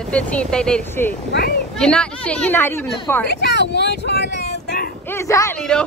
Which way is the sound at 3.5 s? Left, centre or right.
Left.